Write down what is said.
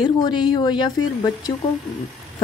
हो रही हो या फिर बच्चों को।